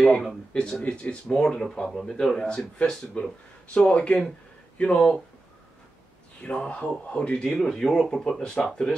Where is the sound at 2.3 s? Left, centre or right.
Centre.